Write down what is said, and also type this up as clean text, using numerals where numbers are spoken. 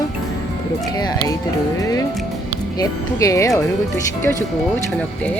이렇게 아이들을 예쁘게 얼굴도 씻겨주고 저녁 때.